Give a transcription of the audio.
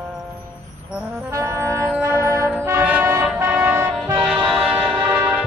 (no speech)